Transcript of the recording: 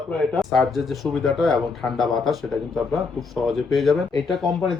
আপনারা এটা চার্জের যে সুবিধাটা এবং ঠান্ডা বাতাস সেটা কিন্তু আপনারা খুব সহজে পেয়ে যাবেন। এটা কোম্পানি।